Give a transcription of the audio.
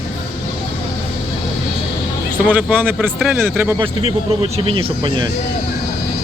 Що, може, погано пристреляне, треба, бач, тобі попробувати чи мені, щоб понять.